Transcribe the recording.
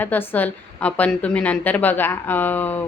असेल, पण तुम्ही नंतर बघा.